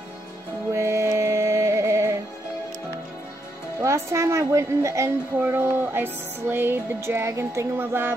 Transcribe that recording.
with... Last time I went in the end portal, I slayed the dragon thingamabob.